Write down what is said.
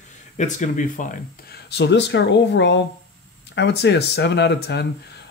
It's going to be fine. So this car overall, I would say a 7 out of 10.